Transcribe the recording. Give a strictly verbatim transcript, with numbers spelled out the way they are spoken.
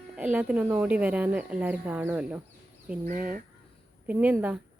എല്ലാത്തിനും ഒന്ന് ഓടി വരാൻ എല്ലാവരും കാണുമല്ലോ. പിന്നെ പിന്നെന്താ?